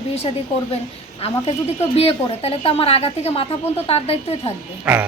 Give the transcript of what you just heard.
বিয়ে শাদী করবেন, আমাকে যদি কেউ বিয়ে করে তাহলে তো আমার আগা থেকে মাথা পর্যন্ত তার দায়িত্বই থাকবে।